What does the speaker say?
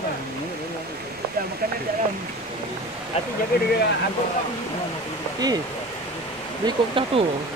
Dah makanan kat dalam. Aku jaga dia aku. Eh, dia ikut getah tu.